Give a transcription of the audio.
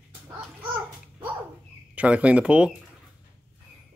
Trying to clean the pool?